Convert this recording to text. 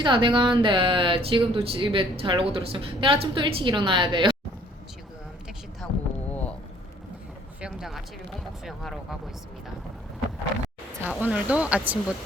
다 돼가는데 지금도 집에 자려고 들었으면 내일 아침 또 일찍 일어나야 돼요. 지금 택시 타고 수영장 아침 공복 수영하러 가고 있습니다. 자, 오늘도 아침부터.